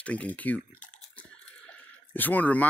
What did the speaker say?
Thinking cute. Just want to remind